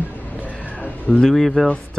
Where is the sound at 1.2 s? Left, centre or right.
Centre.